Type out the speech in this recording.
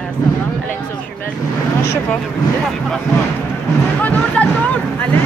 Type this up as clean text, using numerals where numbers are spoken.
Ça va, elle a une sœur jumelle. Ah, je sais pas. Renaud, j'attends.